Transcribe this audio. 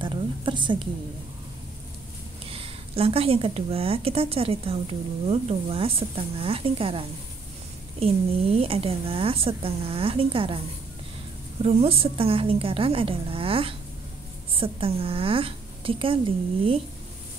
persegi. Langkah yang kedua, kita cari tahu dulu luas setengah lingkaran. Ini adalah setengah lingkaran. Rumus setengah lingkaran adalah setengah dikali